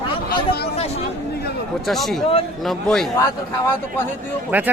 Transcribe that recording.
85, 90। বেচা।